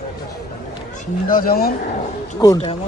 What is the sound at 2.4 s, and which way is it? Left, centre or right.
Speech, centre.